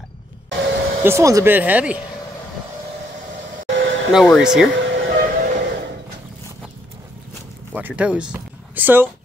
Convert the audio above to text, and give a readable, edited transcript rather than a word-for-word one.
This one's a bit heavy. No worries here. Watch your toes. So